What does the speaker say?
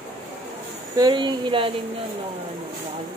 Pero yung ilalim niya,